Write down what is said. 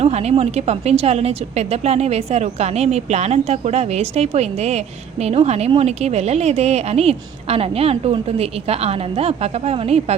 హనీమూన్కి పంపించాలని పెద్ద ప్లానే వేశారు. కానీ మీ ప్లాన్ అంతా కూడా వేస్ట్ అయిపోయిందే, నేను హనీమూన్కి వెళ్ళలేదే అని అనన్య అంటూ ఉంటుంది. ఇక ఆనంద పకపకమని.